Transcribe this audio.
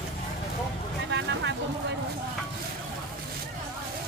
235 240.